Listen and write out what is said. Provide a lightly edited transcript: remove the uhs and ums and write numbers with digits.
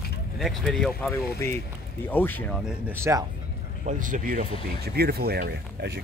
The next video probably will be the ocean in the south. Well, this is a beautiful beach, a beautiful area, as you